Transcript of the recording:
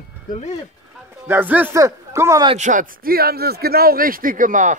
Gelebt. Da siehste, guck mal, mein Schatz, die haben es genau richtig gemacht.